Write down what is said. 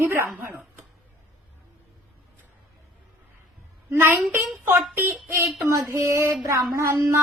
ब्राह्मण आहोत. 1948 मध्ये ब्राह्मणांना.